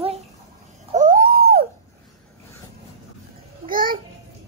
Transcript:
Good.